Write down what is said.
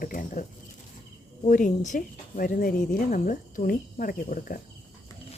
കൊടുക്കേണ്ടത്. 1 ഇഞ്ച് വരുന്ന രീതിയിൽ നമ്മൾ തുണി മടക്കി കൊടുക്കുക.